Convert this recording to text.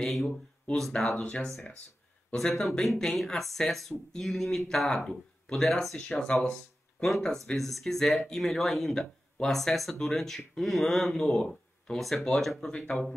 E-mail os dados de acesso. Você também tem acesso ilimitado. Poderá assistir às aulas quantas vezes quiser e, melhor ainda, o acesso é durante um ano. Então você pode aproveitar o